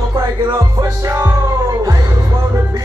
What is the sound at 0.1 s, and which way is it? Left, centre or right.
Music, right.